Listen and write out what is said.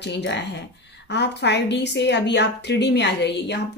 Change आया है। आप 5D से अभी आप 3D में आ जाइए, यहाँ।